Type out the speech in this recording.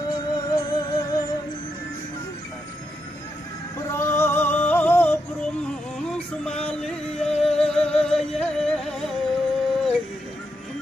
ប្រព្រំស្មាលី។